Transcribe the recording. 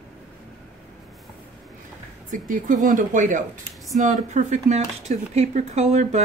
It's like the equivalent of whiteout. It's not a perfect match to the paper color, but